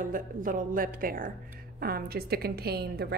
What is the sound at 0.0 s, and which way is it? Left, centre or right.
A woman's voice, right.